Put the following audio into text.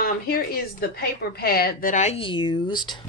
Here is the paper pad that I used.